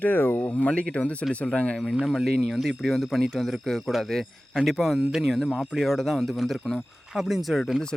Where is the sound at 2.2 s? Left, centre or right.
Centre.